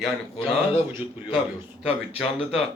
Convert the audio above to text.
Yani konağa Canlıda vücut buluyor diyorsun. Tabii canlıda.